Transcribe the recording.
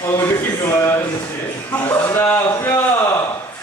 느낌 좋아요, 현우 씨. 간다, 후려.